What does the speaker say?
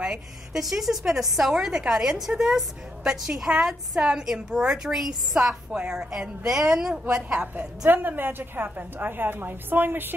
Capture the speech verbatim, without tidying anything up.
That she's just been a sewer that got into this, but she had some embroidery software, and then what happened? Then the magic happened. I had my sewing machine.